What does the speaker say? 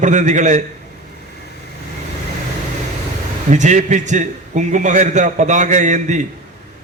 പ്രതിനിധികളെ വിജയിപ്പിച്ച് കുങ്കുമഹരിത പതാക ഏന്തി.